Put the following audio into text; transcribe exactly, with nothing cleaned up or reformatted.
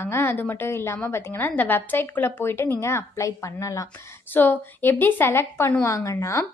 அது மட்டும் இல்லாமல் பார்த்தீங்கன்னா இந்த வெப்சைட்குள்ளே போயிட்டு நீங்கள் அப்ளை பண்ணலாம். ஸோ எப்படி செலக்ட் பண்ணுவாங்கன்னா,